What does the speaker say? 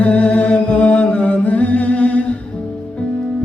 방 안에.